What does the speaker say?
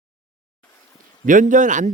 면전 안.